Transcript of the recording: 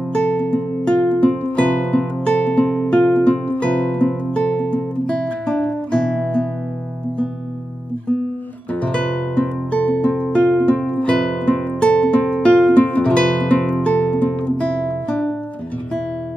(no speech)